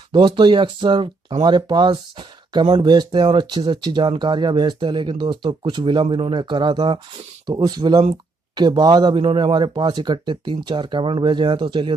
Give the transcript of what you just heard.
दोस्तों ये अक्सर हमारे पास कमेंट भेजते हैं और अच्छी से अच्छी जानकारियां भेजते हैं, लेकिन दोस्तों कुछ विलंब इन्होंने करा था, तो उस विलंब के बाद अब इन्होंने हमारे पास इकट्ठे 3-4 कमेंट भेजे हैं। तो चलिए।